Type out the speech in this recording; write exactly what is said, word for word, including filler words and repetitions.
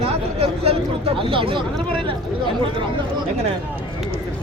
എങ്ങനെ?